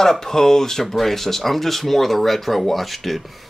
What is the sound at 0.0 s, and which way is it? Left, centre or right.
Speech, centre.